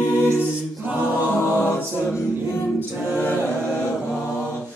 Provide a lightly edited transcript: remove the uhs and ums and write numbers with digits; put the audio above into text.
Pacem in terra.